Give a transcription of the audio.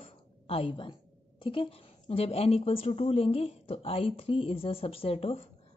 I1। ठीक है, जब n equals to 2 लेंगे तो I3 is a subset of